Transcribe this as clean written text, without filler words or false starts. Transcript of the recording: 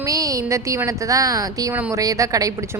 இந்த தீவனத்தை தான், தீவன முறையை தான் கடைப்பிடிச்சோம்.